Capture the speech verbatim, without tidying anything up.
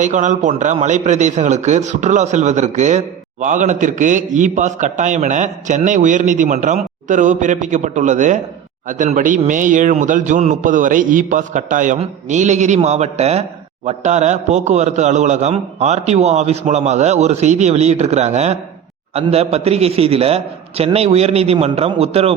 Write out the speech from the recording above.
கொடைக்கானல் போன்ற மலை பிரதேசங்களுக்கு சுற்றுலா செல்வதற்கு வாகனத்திற்கு இ பாஸ் கட்டாயம் என சென்னை உயர்நீதிமன்றம் உத்தரவு பிறப்பிக்கப்பட்டுள்ளது. அதன்படி மே ஏழு முதல் ஜூன் முப்பது வரை இ பாஸ் கட்டாயம். நீலகிரி மாவட்ட வட்டார போக்குவரத்து அலுவலகம் ஆர்டிஓ ஆஃபீஸ் மூலமாக ஒரு செய்தியை வெளியிட்டிருக்கிறாங்க. அந்த பத்திரிகை செய்தியில் சென்னை உயர்நீதிமன்றம் உத்தரவு.